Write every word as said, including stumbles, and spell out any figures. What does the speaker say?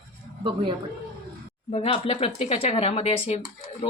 बघूया आपण. बघा, आपल्या प्रत्येकाच्या घरामध्ये असे.